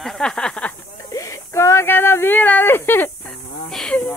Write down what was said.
¿Cómo que no mira?